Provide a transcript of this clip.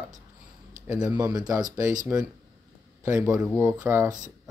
In their mum and dad's basement, playing World of Warcraft.